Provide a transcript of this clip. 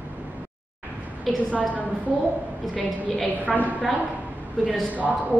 Exercise number 4 is going to be a front plank. We're going to start off